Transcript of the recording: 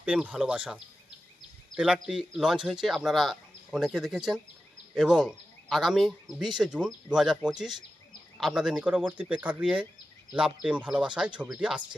প্রেম ভালোবাসা ট্রেলারটি লঞ্চ হয়েছে, আপনারা অনেকে দেখেছেন। এবং আগামী 20শে জুন 2025 আপনাদের নিকটবর্তী প্রেক্ষাগৃহে লাভ প্রেম ভালোবাসায় ছবিটি আসছে।